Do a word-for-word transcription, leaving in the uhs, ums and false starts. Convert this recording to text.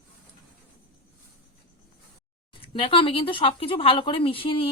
দেখো, আমি কিন্তু সবকিছু ভালো করে মিশিয়ে নিয়ে।